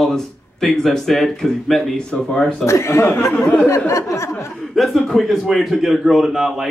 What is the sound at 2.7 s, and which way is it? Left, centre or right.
Speech, left.